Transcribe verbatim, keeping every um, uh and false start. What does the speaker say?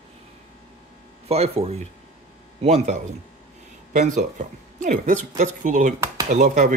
five four eight, one thousand. Pens dot com. Anyway, that's, that's a cool little thing. I love having.